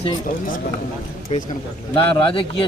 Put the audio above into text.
నా రాజకీయ.